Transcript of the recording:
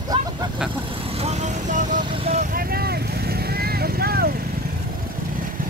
Kanan. Go!